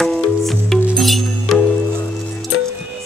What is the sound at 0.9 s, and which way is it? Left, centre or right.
Music, centre.